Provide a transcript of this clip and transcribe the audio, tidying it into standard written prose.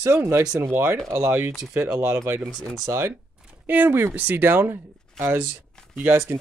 So nice and wide, allow you to fit a lot of items inside. And we see down, as you guys can